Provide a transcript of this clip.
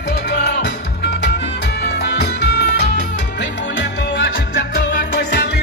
Povão. Tem mulher boa, gente à toa, coisa linda.